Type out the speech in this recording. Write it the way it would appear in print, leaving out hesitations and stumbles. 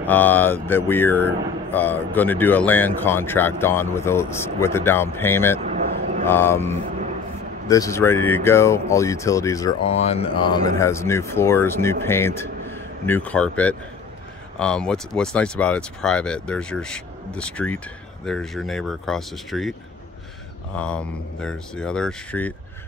That we are going to do a land contract on with a down payment. This is ready to go. All utilities are on. It has new floors, new paint, new carpet. What's nice about it, it's private. There's the street. There's your neighbor across the street. There's the other street.